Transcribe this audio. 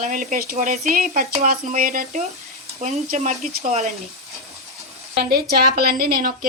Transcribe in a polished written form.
అల్లం వెల్లుల్లి పేస్ట్ కూడా వేసి పచ్చి వాసన పోయేటట్టు కొంచెం మగ్గించుకోవాలండి. అండి చేపలండి నేను 1.